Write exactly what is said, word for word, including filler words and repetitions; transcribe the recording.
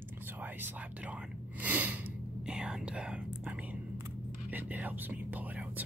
So I slapped it on, and uh, I mean, it, it helps me pull it out.